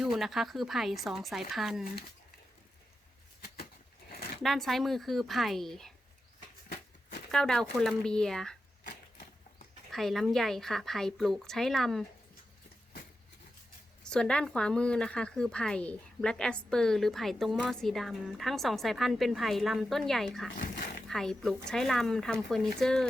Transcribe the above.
อยู่นะคะคือไผ่สองสายพันธุ์ ด้านซ้ายมือคือไผ่ เก้าดาวโคลัมเบีย ไผ่ลำใหญ่ค่ะ ไผ่ปลูกใช้ลำ ส่วนด้านขวามือนะคะคือไผ่ Black Asper หรือไผ่ตรงหม้อสีดำ ทั้งสองสายพันธุ์เป็นไผ่ลำต้นใหญ่ค่ะ ไผ่ปลูกใช้ลำทำเฟอร์นิเจอร์